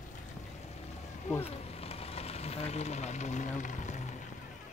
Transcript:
Post. Ntar dulu nggak boom yang.